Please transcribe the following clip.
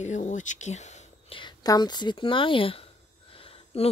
Вилочки. Там цветная. Ну,